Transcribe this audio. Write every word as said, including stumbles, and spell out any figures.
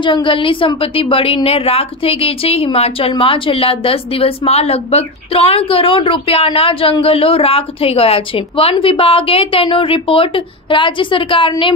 જંગલની સંપત્તિ બળીને રાખ થઈ ગઈ છે. હિમાચલમાં છેલ્લા દસ દિવસમાં લગભગ ત્રણ કરોડ રૂપિયાના જંગલો રાખ થઈ ગયા છે. વન વિભાગે તેનો રિપોર્ટ રાજ્ય સરકારને.